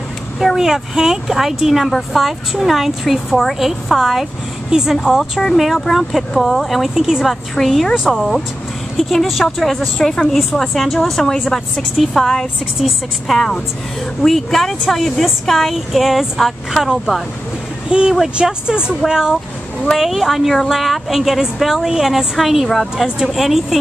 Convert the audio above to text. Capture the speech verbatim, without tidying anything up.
Here we have Hank, I D number five two nine three four eight five. He's an altered male brown pit bull, and we think he's about three years old. He came to shelter as a stray from East Los Angeles and weighs about sixty-five, sixty-six pounds. We gotta tell you, this guy is a cuddle bug. He would just as well lay on your lap and get his belly and his hiney rubbed as do anything.